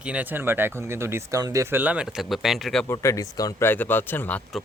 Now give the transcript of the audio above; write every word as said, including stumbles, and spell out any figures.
কিনেছেন, বাট এখন কিন্তু ডিসকাউন্ট দিয়ে ফেললাম। এটা থাকবে প্যান্টের কাপড়টা, ডিসকাউন্ট প্রাইসে পাচ্ছেন মাত্র।